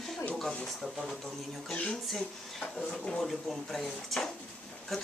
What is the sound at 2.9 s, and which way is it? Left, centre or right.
Speech, centre.